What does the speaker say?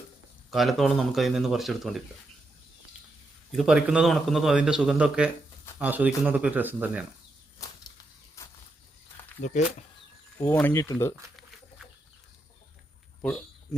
കാലത്തോളം നമുക്കതിൽ നിന്ന് പറിച്ചെടുത്തുകൊണ്ടിരിക്കാം. ഇത് പറിക്കുന്നതും ഉണക്കുന്നതും അതിന്റെ സുഗന്ധമൊക്കെ ആസ്വദിക്കുന്നതൊക്കെ ഒരു രസം തന്നെയാണ്. ഇതൊക്കെ പൂ ഉണങ്ങിയിട്ടുണ്ട്. അപ്പോൾ.